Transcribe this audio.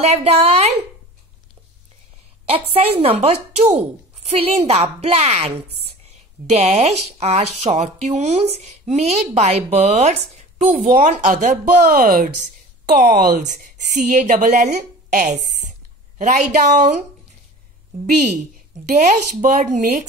Have done? Exercise number 2. Fill in the blanks. Dash are short tunes made by birds to warn other birds. Calls. C-A-L-L-S. Write down. B. Dash bird makes